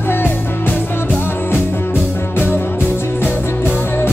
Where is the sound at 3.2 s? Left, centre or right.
Left.